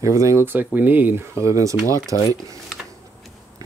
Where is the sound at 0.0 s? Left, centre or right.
Right.